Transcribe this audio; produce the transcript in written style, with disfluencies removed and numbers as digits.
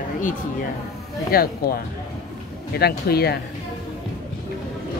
一体啊，比较挂，会当开啦。